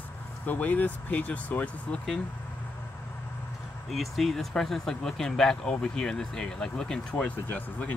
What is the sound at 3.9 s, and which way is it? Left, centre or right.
Speech, centre.